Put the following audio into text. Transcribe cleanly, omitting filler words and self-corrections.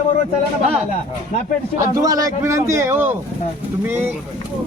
बरोबर चला ना बांधायला. नापेटशी आणि तुम्हाला एक विनंती आहे हो, तुम्ही.